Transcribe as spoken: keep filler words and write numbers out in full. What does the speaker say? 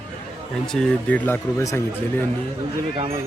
यांची दीड लाख रुपये सांगितलेले यांनी. त्यांचे बी कामं.